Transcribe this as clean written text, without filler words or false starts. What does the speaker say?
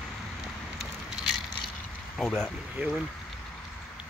Hold that. Haven.